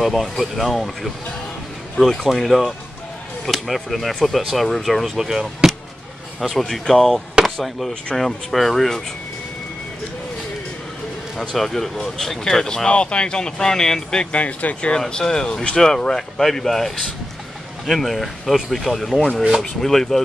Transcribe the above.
Rub on it, putting it on. If you really clean it up, put some effort in there, flip that side of ribs over and just look at them. That's what you call St. Louis trim spare ribs. That's how good it looks. Take care of the small things on the front end, the big things take care of themselves. You still have a rack of baby backs in there. Those would be called your loin ribs, and we leave those.